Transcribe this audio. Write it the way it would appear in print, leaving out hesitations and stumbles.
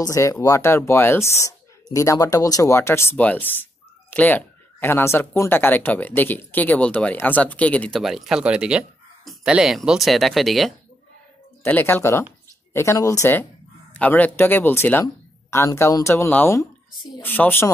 বলছে water বয়েলস, D নাম্বারটা বলছে ওয়াটার্স বয়েলস। ক্লিয়ার? এখন আনসার কোনটা কারেক্ট হবে দেখি কে কে বলতে পারি, আনসার কে কে দিতে পারি, খেয়াল করে এদিকে। তাহলে বলছে দেখো এদিকে, তাহলে খেয়াল করো এখানে বলছে, আমরা একটু আগে বলছিলাম আনকাউন্টেবল নাউন সবসময়।